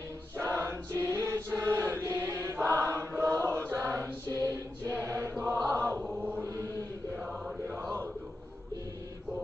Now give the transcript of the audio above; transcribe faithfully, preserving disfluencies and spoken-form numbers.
生起次第方入真心解脱无疑六六度。一。